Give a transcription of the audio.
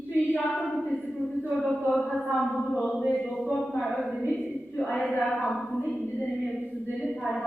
İTÜ İnşaat Fakültesi Profesör Doktor Hasan Boduroğlu ve Doktor Pınar Özdemir, İTÜ Ayazağa Kampüsü'nde ikinci deneme yapısı üzerine talimat.